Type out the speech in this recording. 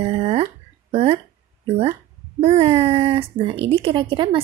3/12. Nah, ini kira-kira